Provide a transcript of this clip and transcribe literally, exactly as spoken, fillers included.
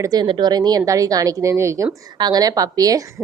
അടുത്ത് ചെന്നിട്ട് പറയും, നീ എന്താണ് ഈ കാണിക്കുന്നതെന്ന് ചോദിക്കും. അങ്ങനെ പപ്പിയെ.